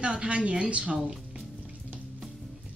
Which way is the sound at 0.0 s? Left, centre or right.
Right.